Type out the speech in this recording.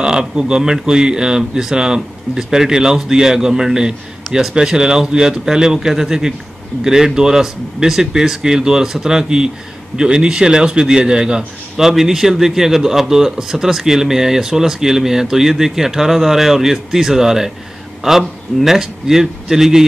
आपको गवर्नमेंट कोई जिस तरह डिस्पैरिटी अलाउंस दिया है गवर्नमेंट ने या स्पेशल अलाउंस दिया है, तो पहले वो कहते थे कि ग्रेड 2000 बेसिक पे स्केल 2017 की जो इनिशियल है उस पर दिया जाएगा। तो अब इनिशियल देखें, अगर आप 2017 स्केल में है या 16 स्केल में है तो ये देखें 18,000 है और ये 30,000 है। अब नेक्स्ट ये चली गई।